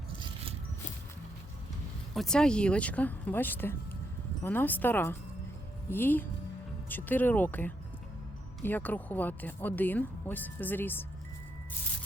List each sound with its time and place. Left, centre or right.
2.1 s speech: centre